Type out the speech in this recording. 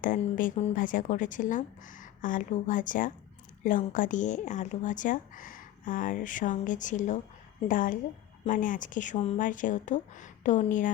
বেগুন ভাজা করেছিলাম, আলু ভাজা, লঙ্কা দিয়ে আলু ভাজা, আর সঙ্গে ছিল ডাল। মানে আজকে সোমবার যেহেতু, তো।